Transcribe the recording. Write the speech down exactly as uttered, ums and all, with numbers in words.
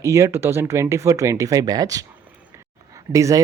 Year two thousand twenty four twenty five batch. Desire.